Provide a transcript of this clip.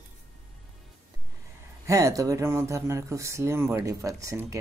হ্যাঁ, তবে এটার মধ্যে আপনারা খুব স্লিম বডি পাচ্ছেন।